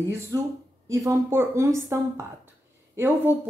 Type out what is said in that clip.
Liso e vamos pôr um estampado. Eu vou